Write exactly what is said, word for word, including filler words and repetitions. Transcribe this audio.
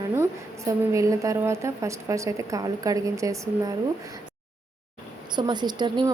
So మేము వెళ్ళిన తర్వాత ఫస్ట్ ఫస్ట్ అయితే కాళ్ళు కడిగించేస్తున్నారు. సో మా సిస్టర్ని. మా